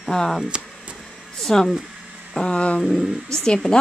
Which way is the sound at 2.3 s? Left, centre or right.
Centre.